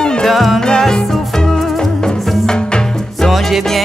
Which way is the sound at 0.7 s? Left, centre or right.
Centre.